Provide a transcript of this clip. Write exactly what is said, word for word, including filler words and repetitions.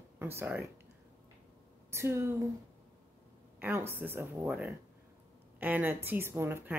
I'm sorry, two ounces of water and a teaspoon of cayenne.